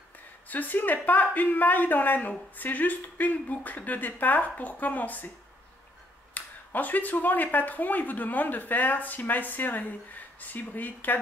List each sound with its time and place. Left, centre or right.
0.5 s a woman's voice: left
6.3 s a woman's voice: left